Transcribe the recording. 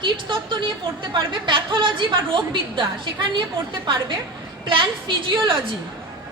কীটতত্ত্ব নিয়ে পড়তে পারবে, প্যাথোলজি বা রোগবিদ্যা সেখান নিয়ে পড়তে পারবে, প্ল্যান্ট ফিজিওলজি।